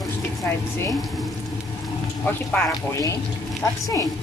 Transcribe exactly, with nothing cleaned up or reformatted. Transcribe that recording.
Κρουστίτσα έτσι. Όχι πάρα πολύ. Εντάξει.